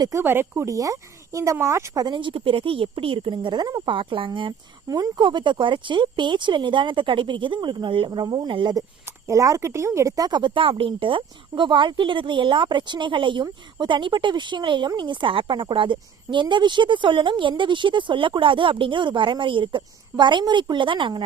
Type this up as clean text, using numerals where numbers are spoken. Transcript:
வரக்கூடிய இந்த மார்ச் 15க்கு பிறகு எப்படி இருக்குனுங்கிறத நம்ம பார்க்கலாங்க. முன் கோபத்தை குறைச்சி பேச்சில் நிதானத்தை கடைபிடிக்கிறது உங்களுக்கு ரொம்பவும் நல்லது. எல்லாருக்கிட்டையும் எடுத்தா கபத்தா அப்படின்ட்டு உங்கள் வாழ்க்கையில் இருக்கிற எல்லா பிரச்சனைகளையும் உங்கள் தனிப்பட்ட விஷயங்களையும் நீங்கள் ஷேர் பண்ணக்கூடாது. எந்த விஷயத்த சொல்லணும், எந்த விஷயத்த சொல்லக்கூடாது அப்படிங்கிற ஒரு வரைமுறை இருக்குது. வரைமுறைக்குள்ளே தான் நாங்கள்.